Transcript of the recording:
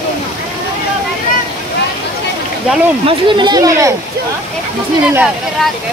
Yalum. मछली मिला है? मछली मिला है।